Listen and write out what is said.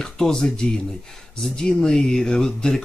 Хто задіяний? Задіяний директор.